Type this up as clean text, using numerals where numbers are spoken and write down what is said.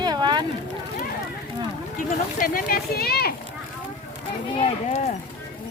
วัน กินขนมเส้นให้แม่สิ ด้วยเด้อ